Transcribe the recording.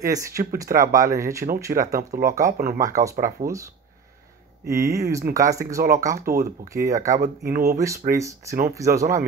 Esse tipo de trabalho a gente não tira a tampa do local para não marcar os parafusos. E no caso tem que isolar o carro todo, porque acaba indo overspray se não fizer o isolamento.